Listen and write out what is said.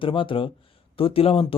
मात्र तो तिला म्हणतो.